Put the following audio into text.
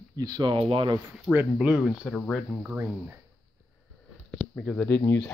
You saw a lot of red and blue instead of red and green because I didn't use